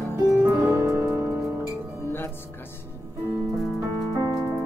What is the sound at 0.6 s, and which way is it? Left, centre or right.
Music, right.